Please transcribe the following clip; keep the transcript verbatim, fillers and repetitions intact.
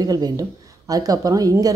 வேண்டும். அதுக்கப்புறம் இங்கே.